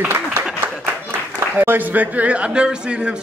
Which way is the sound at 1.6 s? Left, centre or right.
Right.